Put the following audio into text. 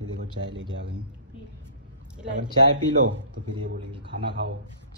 देखो चाय लेके आ गई। अगर चाय पी लो तो फिर ये बोलेंगे खाना खाओ।